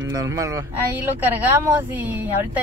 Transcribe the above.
Normal, va. Ahí lo cargamos y ahorita.